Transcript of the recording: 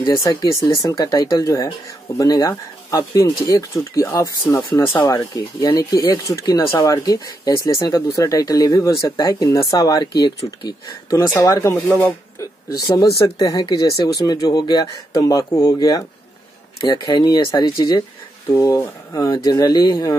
जैसा कि इस लेसन का टाइटल जो है वो बनेगा अ पिंच, एक चुटकी, ऑफ स्नफ, नशावार की, यानी कि एक चुटकी नशावार की। या इस लेसन का दूसरा टाइटल ये भी बन सकता है कि नशावार की एक चुटकी। तो नशावार का मतलब आप समझ सकते हैं कि जैसे उसमें जो हो गया तंबाकू हो गया या खैनी, ये सारी चीजें। तो जनरली।